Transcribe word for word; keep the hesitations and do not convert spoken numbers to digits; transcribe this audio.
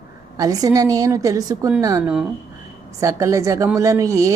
అలసిన నేను తెలుసుకున్నాను. సకల జగములను ఏ.